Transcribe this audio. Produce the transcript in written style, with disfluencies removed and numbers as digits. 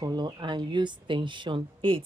Color and use tension 8.